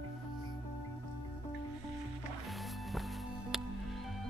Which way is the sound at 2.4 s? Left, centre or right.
Centre.